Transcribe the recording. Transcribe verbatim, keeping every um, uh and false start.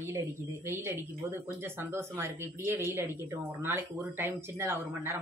வெயில் அடிக்குது. வெயில் அடிக்கும் போது கொஞ்சம் சந்தோஷமா இருக்குது. இப்படியே வெயில் அடிக்கட்டும். ஒரு நாளைக்கு ஒரு டைம் சின்னதாக ஒரு மணி நேரம்.